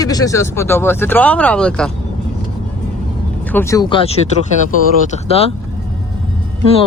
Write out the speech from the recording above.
Більше всього сподобалось. Ти трогав равлика? Хлопці укачують трохи на поворотах, да? Ну,